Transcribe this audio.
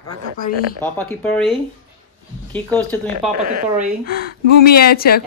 পাপা কি পারি? কি করছো তুমি পাপা কি পারি? ঘুমিয়ে আছে।